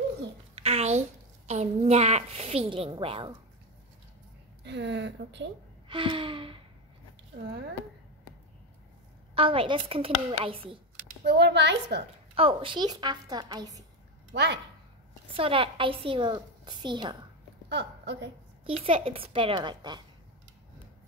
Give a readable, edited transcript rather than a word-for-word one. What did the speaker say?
I am not feeling well. Okay. Alright, let's continue with Icy. Wait, what about Icebell? Oh, she's after Icy. Why? So that Icy will see her. Oh, okay. He said it's better like that.